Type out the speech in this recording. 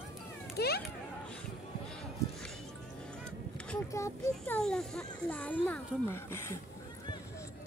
¿Qué? Porque ha picado la alma. Toma, Pupi.